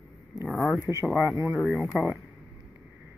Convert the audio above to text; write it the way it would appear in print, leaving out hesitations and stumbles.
Or artificial lighting, whatever you want to call it.